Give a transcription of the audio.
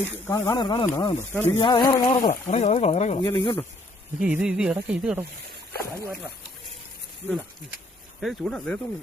കാണുന്നുണ്ടോ? കാണുന്നുണ്ടോ? ഇറങ്ങിക്കോളാം, ഇറങ്ങിക്കോളാം, ഇറങ്ങിക്കോളാം. ഇങ്ങോട്ട്. ഇത് ഇടയ്ക്ക് ഇത് കിടക്കും. ഏയ്, ചൂടാ ദേഹത്തുള്ളൂ.